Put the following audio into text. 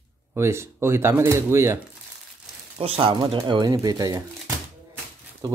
Wis, oh hitamnya kayak gue ya. Kok sama dengan, oh ini beda ya. Tunggu.